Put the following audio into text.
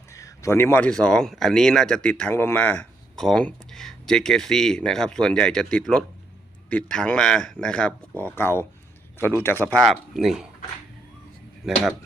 ส่วนนี้หม้อที่ 2 อันนี้น่าจะติดถังลมมาของ JKC นะครับ ส่วนใหญ่จะติดรถ ติดถังมานะครับหม้อเก่า ก็ดูจากสภาพนี่ นะครับ